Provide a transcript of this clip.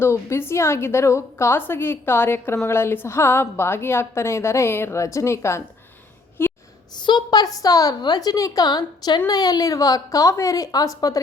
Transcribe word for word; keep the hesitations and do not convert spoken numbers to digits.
ಬ್ಯುಸಿಯಾಗಿದ್ದರೂ ಖಾಸಗಿ ಕಾರ್ಯಕ್ರಮಗಳಲ್ಲಿ ಸಹ ಭಾಗಿಯಾಗ್ತಾನೆ ಇದ್ದಾರೆ ರಜನಿಕಾಂತ್. ಸೂಪರ್ ಸ್ಟಾರ್ ರಜನಿಕಾಂತ್ ಚೆನ್ನೈಯಲ್ಲಿರುವ ಕಾವೇರಿ ಆಸ್ಪತ್ರೆ.